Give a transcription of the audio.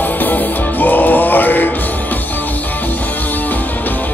Voi.